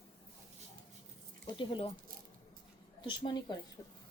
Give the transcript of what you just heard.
ওটি হলো দুশ্মনী করে।